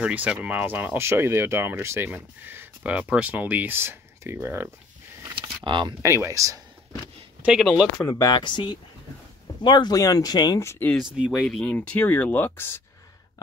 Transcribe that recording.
37 miles on it. I'll show you the odometer statement, but a personal lease, 3 rare. Anyways, taking a look from the back seat, largely unchanged is the way the interior looks.